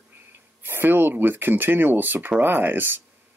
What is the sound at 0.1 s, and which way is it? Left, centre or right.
Speech, right.